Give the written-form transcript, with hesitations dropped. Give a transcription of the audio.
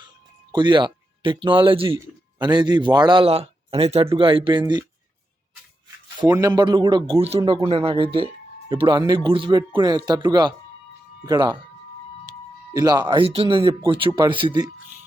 కొద్దిగా టెక్నాలజీ అనేది వాడాలా అనేటట్టుగా అయిపోయింది. ఫోన్ నెంబర్లు కూడా గుర్తుండకుండా నాకైతే ఇప్పుడు అన్నీ గుర్తుపెట్టుకునేటట్టుగా ఇక్కడ ఇలా అవుతుందని చెప్పుకోవచ్చు పరిస్థితి.